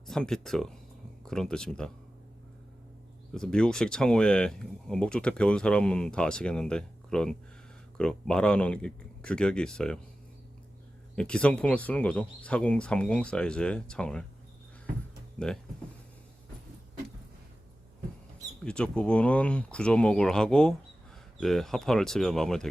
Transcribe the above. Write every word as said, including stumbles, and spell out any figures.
삼 피트 그런 뜻입니다. 그래서 미국식 창호에 목조택 배운 사람은 다 아시겠는데 그런 그런 말하는 규격이 있어요. 기성품을 쓰는 거죠. 사공삼공 사이즈의 창을. 네. 이쪽 부분은 구조목을 하고 이제 합판을 치면 마무리.